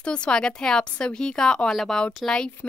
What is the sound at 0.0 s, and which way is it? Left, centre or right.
A woman's voice, centre.